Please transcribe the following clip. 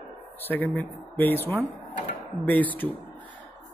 Second pin base 1, base 2.